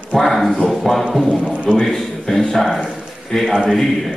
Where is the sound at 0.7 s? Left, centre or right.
Centre.